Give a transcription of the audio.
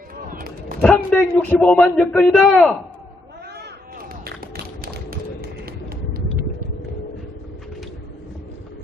365만 여건이다.